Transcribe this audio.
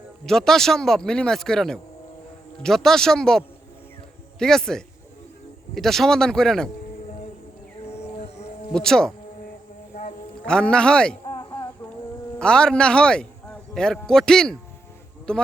যথাসম্ভব মিনিমাইজ করে নেও, যথাসম্ভব, ঠিক আছে, এটা সমাধান করে নেও, বুঝছো? আর না হয় এর কঠিন।